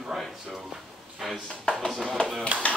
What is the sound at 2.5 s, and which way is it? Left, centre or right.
Speech, right.